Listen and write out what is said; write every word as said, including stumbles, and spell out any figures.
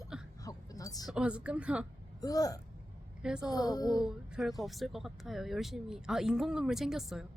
하고 끝나지. 맞아, 끝나. 그래서 뭐 별거 없을 것 같아요. 열심히 아, 인공 눈물 챙겼어요.